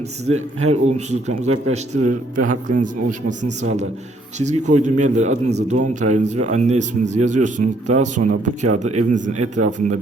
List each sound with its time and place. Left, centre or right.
0.3 s a man's voice: right